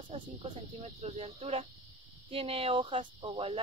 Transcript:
A 5 centímetros de altura. Tiene hojas ovaladas.